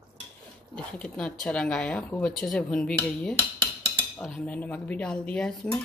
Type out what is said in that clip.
देखिए कितना अच्छा रंग आया, खूब अच्छे से भुन भी गई है और हमने नमक भी डाल दिया इसमें।